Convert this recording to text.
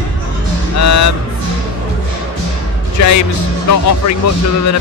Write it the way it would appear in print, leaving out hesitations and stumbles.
James not offering much other than a